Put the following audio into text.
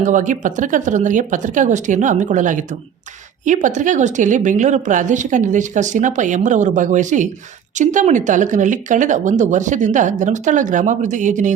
ಅಂಗವಾಗಿ ಪತ್ರಕರ್ತರೊಂದಿಗೆ ಪತ್ರಿಕಾಗೋಷ್ಠಿಯನ್ನು ಹಮ್ಮಿಕೊಳ್ಳಲಾಗಿತ್ತು. ಈ ಪತ್ರಿಕಾಗೋಷ್ಠಿಯಲ್ಲಿ ಬೆಂಗಳೂರು ಪ್ರಾದೇಶಿಕ ನಿರ್ದೇಶಕ ಸೀನಪ್ಪ ಎಮ್ರವರು ಭಾಗವಹಿಸಿ, ಚಿಂತಾಮಣಿ ತಾಲೂಕಿನಲ್ಲಿ ಕಳೆದ ಒಂದು ವರ್ಷದಿಂದ ಧರ್ಮಸ್ಥಳ ಗ್ರಾಮಾಭಿವೃದ್ಧಿ ಯೋಜನೆ.